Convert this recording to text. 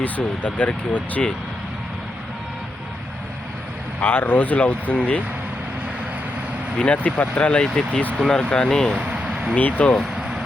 దగ్గరికి వచ్చి 6 రోజులు అవుతుంది. వినతి పత్రాలు అయితే తీసుకున్నారు, కానీ మీతో.